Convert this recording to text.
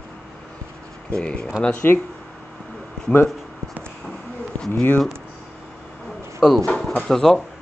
오케이, 하나씩 M, U, L 합쳐서.